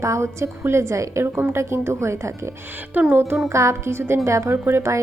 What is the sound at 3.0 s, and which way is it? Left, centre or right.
Speech, right.